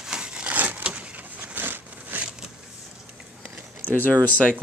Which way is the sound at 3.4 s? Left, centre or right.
Right.